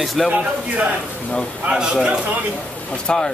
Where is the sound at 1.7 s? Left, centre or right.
Centre.